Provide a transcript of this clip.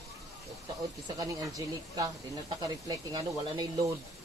Taod kisa kaning Angelica, di na ta ka-reflect kay ngano wala nay load.